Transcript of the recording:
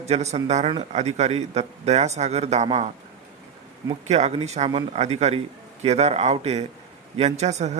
जलसंधारण अधिकारी दयासागर दामा, मुख्य अग्निशामन अधिकारी केदार आवटे यांच्यासह.